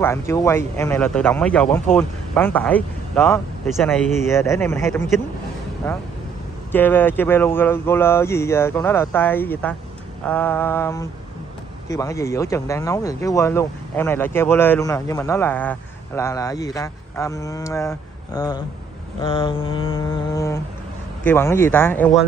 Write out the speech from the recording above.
Bạn chưa quay. Em này là tự động máy dầu bán full bán tải đó. Thì xe này thì để này mình 290 đó. Chê goler gì con đó là tay gì ta, khi bạn cái gì giữa chừng đang nấu thì cái quên luôn. Em này là Chevrolet luôn nè, nhưng mà nó là cái gì ta, kêu bằng cái gì ta, em quên.